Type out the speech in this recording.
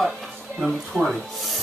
Number 20.